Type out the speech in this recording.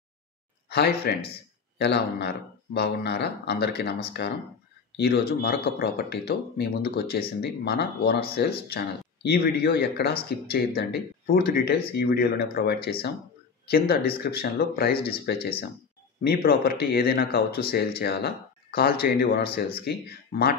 Hi friends, ఎలా ఉన్నారు? బాగున్నారా? అందరికీ నమస్కారం. ఈరోజు మరొక ప్రాపర్టీతో మీ ముందుకు వచ్చేసింది మన owner sales channel. ఈ వీడియో ఎక్కడా స్కిప్ చేయొద్దండి. పూర్తి డీటెయిల్స్ ఈ వీడియోలోనే ప్రొవైడ్ చేశాం. కింద డిస్క్రిప్షన్లో ప్రైస్ డిస్ప్లే చేశాం. మీ ప్రాపర్టీ ఏదైనా కావచ్చు, సేల్ చేయాలా? కాల్ చేయండి ఓనర్ సేల్స్కి. మా.